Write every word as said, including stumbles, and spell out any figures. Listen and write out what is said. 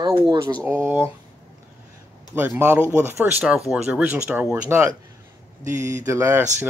Wars was all like modeled. Well, the first Star Wars, the original Star Wars, not the the last, you